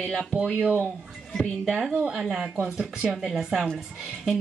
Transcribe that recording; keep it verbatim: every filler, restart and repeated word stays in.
El apoyo brindado a la construcción de las aulas. En